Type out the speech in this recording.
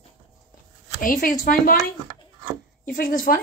And you think it's funny, Bonnie? You think it's funny?